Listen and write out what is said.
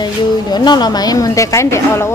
Dù nó là mà mình để cái để ở.